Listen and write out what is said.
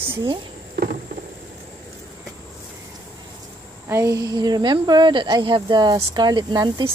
See? I remember that I have the Scarlet Nantes